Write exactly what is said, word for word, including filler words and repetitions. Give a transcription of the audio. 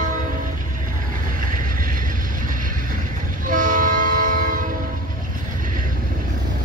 (no speech)